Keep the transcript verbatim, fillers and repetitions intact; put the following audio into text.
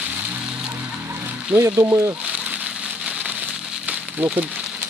Ну, я думаю, ну, хоть.